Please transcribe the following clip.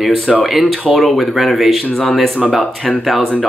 So in total with renovations on this, I'm about $10,000